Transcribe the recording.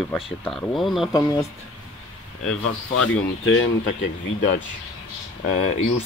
Się tarło, natomiast w akwarium tym, tak jak widać, już